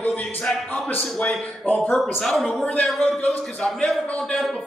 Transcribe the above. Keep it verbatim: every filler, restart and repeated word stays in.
Go the exact opposite way on purpose. I don't know where that road goes because I've never gone down it before.